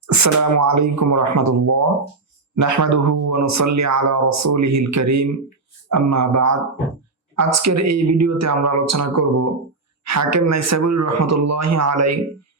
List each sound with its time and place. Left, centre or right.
0.1 s speech: right